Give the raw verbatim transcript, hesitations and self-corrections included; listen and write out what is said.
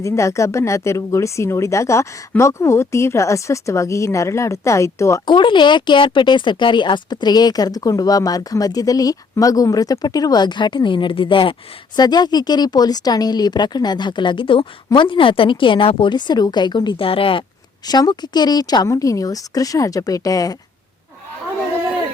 ದಿಂದ ಕಬ್ಬನ್ನ ತೆರವುಗೊಳಿಸಿ ನೋಡಿದಾಗ ಮಗುವು ತೀವ್ರ ಅಸ್ವಸ್ಥವಾಗಿ ನರಳಾಡುತ್ತಾ ಇತ್ತು. ಕೂಡಲೇ ಕೆಆರ್ಪೇಟೆ ಸರ್ಕಾರಿ ಆಸ್ಪತ್ರೆಗೆ ಕರೆದುಕೊಂಡುವ ಮಾರ್ಗ ಮಧ್ಯದಲ್ಲಿ ಮಗು ಮೃತಪಟ್ಟಿರುವ ಘಟನೆ ನಡೆದಿದೆ. ಸದ್ಯ ಕಿಕ್ಕೇರಿ ಪೊಲೀಸ್ ಠಾಣೆಯಲ್ಲಿ ಪ್ರಕರಣ ದಾಖಲಾಗಿದ್ದು, ಮುಂದಿನ ತನಿಖೆಯನ್ನ ಪೊಲೀಸರು ಕೈಗೊಂಡಿದ್ದಾರೆ. ಶಂಭು ಕಿಕ್ಕೇರಿ, ಚಾಮುಂಡಿ ನ್ಯೂಸ್, ಕೃಷ್ಣರಾಜಪೇಟೆ.